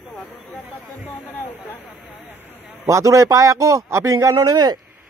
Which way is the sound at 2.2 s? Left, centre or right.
Right.